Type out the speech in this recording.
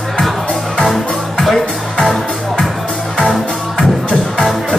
Wait.